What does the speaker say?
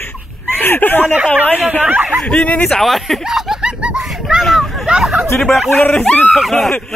Mana sawahnya, Kak? Ini nih sawah. Sini banyak ular nih, sini banyak ular.